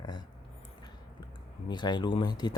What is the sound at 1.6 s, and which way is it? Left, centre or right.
Speech, centre.